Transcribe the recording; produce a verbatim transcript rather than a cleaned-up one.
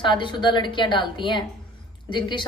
शादीशुदा लड़कियां डालती हैं जिनकी।